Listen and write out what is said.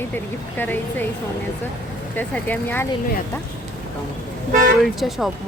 काहीतरी गिफ्ट करायचं आहे सोन्याचं, त्यासाठी आम्ही आलेलो आहे आता गोल्डच्या शॉपमध्ये.